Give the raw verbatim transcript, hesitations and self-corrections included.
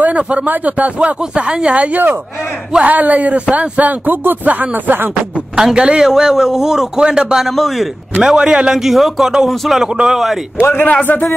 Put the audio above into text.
Madaxweyne Farmaajo taas waa ku saxan yahayo. Waxaa la yidhi saansaan ku gud, saxanna saxan ku gud. Angaliya wewe Uhuru kuenda baana mau yidhi. Mee wariya lanki hoogkoo dhow hunsulal ku dhawe oo ari. War ganacsatadii.